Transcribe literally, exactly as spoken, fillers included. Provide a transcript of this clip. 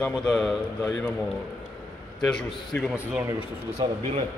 Samo da, da imamo težu sigurno sezonu nego što su do sada bile.